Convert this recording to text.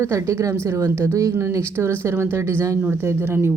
30 grams ಇರುವಂಥದ್ದು. ಈಗ ನಾನು ನೆಕ್ಸ್ಟ್ ತೋರಿಸ್ತಿರುವಂಥ ಡಿಸೈನ್ ನೋಡ್ತಾ ಇದ್ದೀರಾ ನೀವು.